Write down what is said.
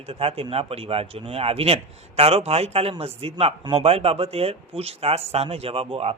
તથા તેમના પરિવારજનોએ આવીને તારો ભાઈ કાલે મસ્જિદમાં મોબાઈલ બાબતે પૂછતા સામે જવાબો.